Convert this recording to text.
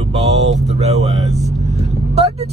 Ball throwers. But the